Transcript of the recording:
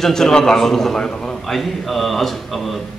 सुरुवात भएको जस्तो लाग्यो तपाईँलाई? अहिले हजुर, अब।